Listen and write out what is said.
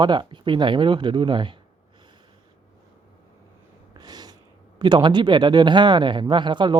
อะปีไหนไม่รู้ เดี๋ยวดูหน่อย ปี 2021อะเดือน 5เนี่ยเห็นป่ะแล้วก็ล